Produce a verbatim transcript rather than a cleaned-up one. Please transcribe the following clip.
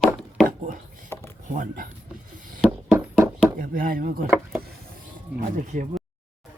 ฮ้อน อย่าไปให้มันก่อน อาจจะเขียบ.